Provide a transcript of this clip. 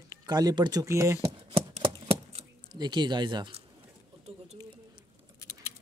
काली पड़ चुकी है। देखिए गाइस आप।